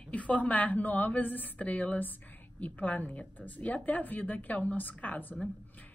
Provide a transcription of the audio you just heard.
E formar novas estrelas e planetas. E até a vida, que é o nosso caso, né?